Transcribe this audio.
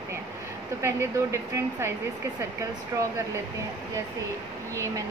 हैं। तो पहले दो डिफरेंट साइजेस के सर्कल्स ड्रॉ कर लेते हैं। जैसे ये मैंने।